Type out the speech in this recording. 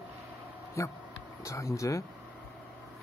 얍! 자, 이제.